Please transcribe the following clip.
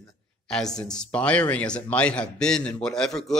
As inspiring as it might have been and whatever good